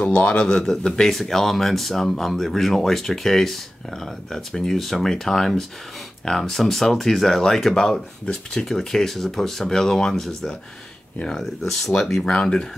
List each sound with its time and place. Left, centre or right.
0.0 s a man's voice: left